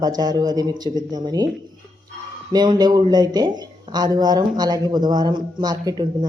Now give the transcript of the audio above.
బజారు అది మీకు చూపిద్దామని. మేము ఉండే ఊళ్ళో అయితే ఆదివారం అలాగే బుధవారం మార్కెట్ ఉంటుంది.